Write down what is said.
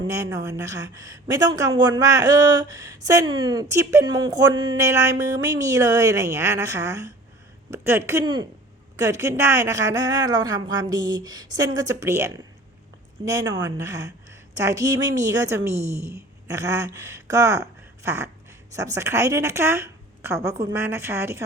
แน่นอนนะคะ ไม่ต้องกังวลว่า เส้นที่เป็นมงคลในลายมือไม่มีเลยอะไรอย่างเงี้ยนะคะ เกิดขึ้นได้นะคะ ถ้าเราทำความดีเส้นก็จะเปลี่ยน แน่นอนนะคะ จากที่ไม่มีก็จะมีนะคะ ก็ฝาก Subscribe ด้วยนะคะ ขอบพระคุณมากนะคะที่เข้า